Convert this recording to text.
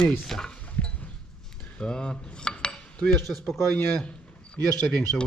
Miejsca. Tak. Tu jeszcze spokojnie, jeszcze większe.